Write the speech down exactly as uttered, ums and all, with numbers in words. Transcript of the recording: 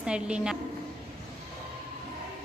Լինա։